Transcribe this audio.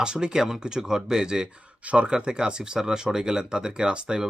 আসলে কি এমন কিছু ঘটবে যে সরকার থেকে আসিফ স্যাররা সরে গেলেন, তাদেরকে রাস্তায়?